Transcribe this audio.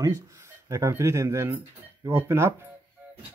I can feel it, and then you open up.